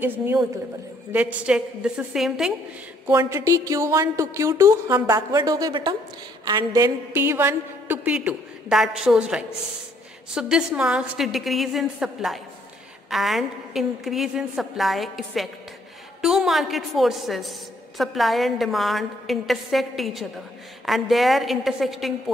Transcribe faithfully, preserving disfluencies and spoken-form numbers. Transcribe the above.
Is new equilibrium. Let's check. This is same thing. Quantity Q one to Q two, हम backward हो गए बेटा, and then P one to P two, that shows rise. So this marks the decrease in supply and increase in supply effect. Two market forces, supply and demand, intersect each other, and their intersecting